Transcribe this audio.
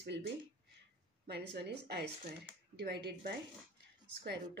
Will be minus 1 is I square divided by square root.